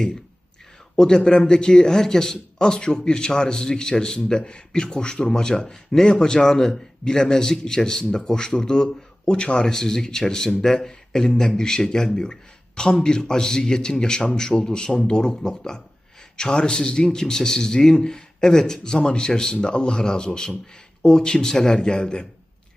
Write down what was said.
O depremdeki herkes az çok bir çaresizlik içerisinde, bir koşturmaca, ne yapacağını bilemezlik içerisinde koşturdu. O çaresizlik içerisinde elinden bir şey gelmiyor. Tam bir acziyetin yaşanmış olduğu son doruk nokta. Çaresizliğin, kimsesizliğin, evet zaman içerisinde Allah razı olsun. O kimseler geldi.